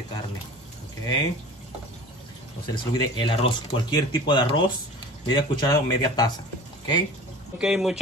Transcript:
Carne, ok. No se les olvide el arroz, cualquier tipo de arroz, media cucharada o media taza, ok. Ok, muchachos.